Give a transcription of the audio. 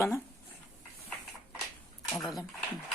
Bana. Alalım.